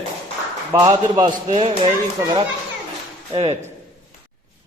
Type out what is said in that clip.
Bahadır bastı ve ilk olarak evet.